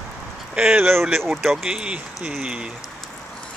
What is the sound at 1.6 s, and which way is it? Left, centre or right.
Speech, centre.